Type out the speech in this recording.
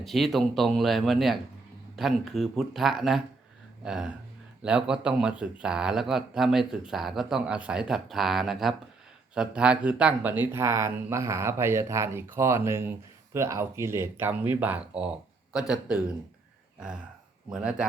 ชี้ตรงๆเลยว่าเนี่ย ท่านคือพุทธะนะ แล้วก็ต้องมาศึกษาแล้วก็ถ้าไม่ศึกษาก็ต้องอาศัยศรัทธานะครับศรัทธาคือตั้งปณิธานมหาอภัยทานอีกข้อหนึ่งเพื่อเอากิเลสกรรมวิบากออกก็จะตื่น เหมือนอาจารย์